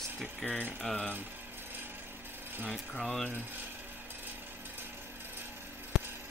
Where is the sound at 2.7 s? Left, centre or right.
Centre.